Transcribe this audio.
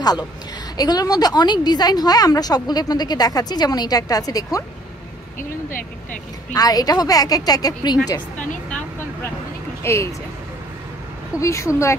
ভালো। এগুলোর মধ্যে অনেক ডিজাইন হয়, আমরা সবগুলো আপনাদেরকে দেখাচ্ছি। যেমন এটা একটা আছে দেখুন, এগুলো কিন্তু এক একটা এক এক। আর এটা হবে এক একটা এক এক প্রিন্টের। এই যে খুবই সুন্দর।